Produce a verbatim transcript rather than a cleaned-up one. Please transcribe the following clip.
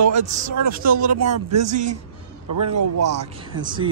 So it's sort of still a little more busy, but we're gonna go walk and see.